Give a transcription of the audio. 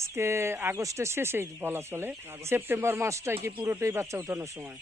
আজকে আগস্টের শেষেই বলা চলে, সেপ্টেম্বর মাসটাই কি পুরোটাই বাচ্চা উঠানোর সময়?